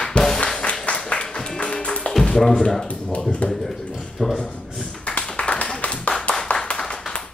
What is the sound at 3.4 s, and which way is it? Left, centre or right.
Speech, left.